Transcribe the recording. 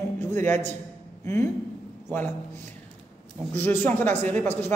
Je vous ai déjà dit. Voilà. Donc, je suis en train d'accélérer parce que je vais